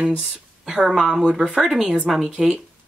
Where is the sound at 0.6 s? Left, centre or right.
Centre.